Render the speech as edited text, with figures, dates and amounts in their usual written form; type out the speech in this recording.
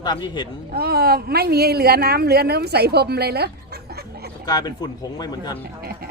ตามที่เห็น เออไม่มีเหลือน้ำเหลือเนื้อใส่พรมเลยเหรอ กลายเป็นฝุ่นผงไปเหมือนกัน